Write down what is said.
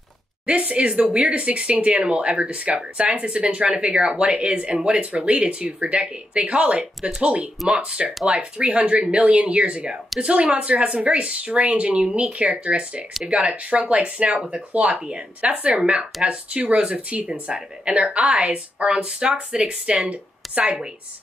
This is the weirdest extinct animal ever discovered. Scientists have been trying to figure out what it is and what it's related to for decades. They call it the Tully Monster, alive 300 million years ago. The Tully Monster has some very strange and unique characteristics. They've got a trunk-like snout with a claw at the end. That's their mouth. It has two rows of teeth inside of it. And their eyes are on stalks that extend sideways.